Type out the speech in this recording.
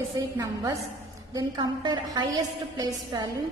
Digit numbers, then compare highest place value.